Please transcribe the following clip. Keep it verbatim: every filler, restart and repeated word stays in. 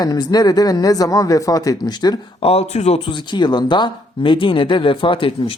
Efendimiz nerede ve ne zaman vefat etmiştir? altı yüz otuz iki yılında Medine'de vefat etmiştir.